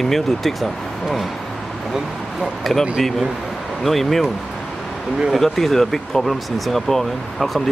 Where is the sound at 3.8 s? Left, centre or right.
Centre.